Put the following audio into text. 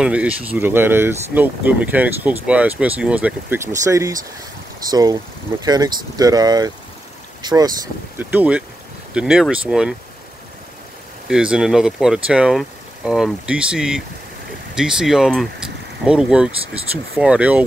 One of the issues with Atlanta is no good mechanics close by, especially ones that can fix Mercedes. So mechanics that I trust to do it, the nearest one is in another part of town. DC Motorworks is too far. They all